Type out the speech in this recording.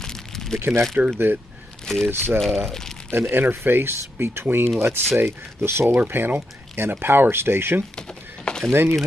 The connector that is an interface between, let's say, the solar panel and a power station. And then you